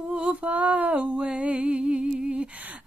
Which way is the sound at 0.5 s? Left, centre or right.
Right.